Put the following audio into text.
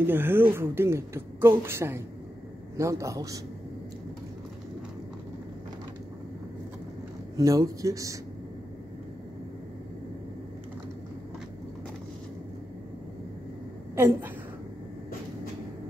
Er heel veel dingen te koop zijn. Net als nootjes. En.